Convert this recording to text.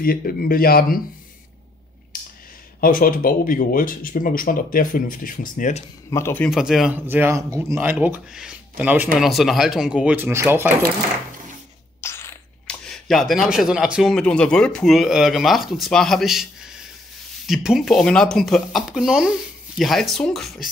Milliarden. Habe ich heute bei Obi geholt. Ich bin mal gespannt, ob der vernünftig funktioniert. Macht auf jeden Fall sehr, sehr guten Eindruck. Dann habe ich mir noch so eine Halterung geholt, so eine Schlauchhalterung. Ja, dann habe ich ja so eine Aktion mit unserem Whirlpool gemacht. Und zwar habe ich die Pumpe, Originalpumpe abgenommen, die Heizung.